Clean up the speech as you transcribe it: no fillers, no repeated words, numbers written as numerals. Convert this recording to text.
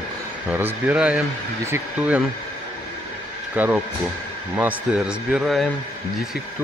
Разбираем, дефектуем коробку. Мосты разбираем, дефектуем.